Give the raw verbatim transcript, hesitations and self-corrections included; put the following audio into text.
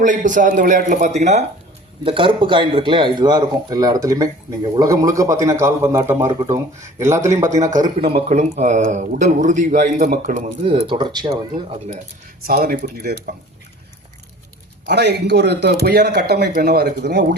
உழைப்பு சார்ந்த விளையாட்டில் பார்த்தீங்கன்னா இந்த கருப்பு காயின் இருக்குல்ல, இதுதான் இருக்கும் எல்லா இடத்துலையுமே. நீங்கள் உலகம் முழுக்க பார்த்தீங்கன்னா கால்பந்தாட்டமாக இருக்கட்டும், எல்லாத்துலேயும் பார்த்தீங்கன்னா கருப்பின மக்களும் ஆஹ், உடல் உறுதி வாய்ந்த மக்களும் வந்து தொடர்ச்சியாக வந்து அதில் சாதனை புரிஞ்சுட்டே இருப்பாங்க. ஆனால் இங்கே ஒரு த- பொய்யான கட்டமைப்பு என்னவா இருக்குதுன்னா, உடல்.